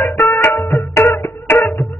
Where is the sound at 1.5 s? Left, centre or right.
Left.